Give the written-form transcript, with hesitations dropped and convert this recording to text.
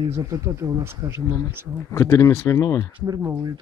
Запитати, вона скаже номер цього. Катерини Смірнової? Смірнової.